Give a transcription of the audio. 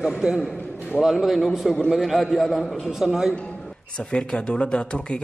Qabteen walaalnimaday noogu soo gurmadeen, aad iyo aad aan u xusuusannahay. Safiirka dowladda Turkiga.